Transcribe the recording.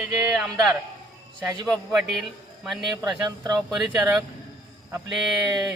जे आमदार शहाजीबापू पाटील, माननीय प्रशांतराव परिचारक, आपले.